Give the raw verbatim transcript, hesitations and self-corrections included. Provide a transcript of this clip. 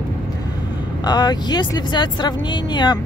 Если взять сравнение